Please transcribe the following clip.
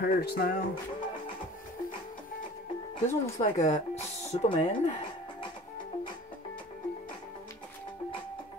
Hurts now. This one looks like a Superman.